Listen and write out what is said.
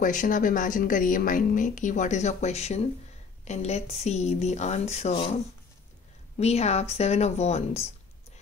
Question आप imagine करिए mind में कि what is your question, and let's see the answer. We have Seven of Wands.